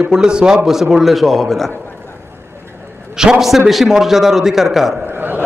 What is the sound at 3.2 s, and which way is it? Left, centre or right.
A man's voice, centre.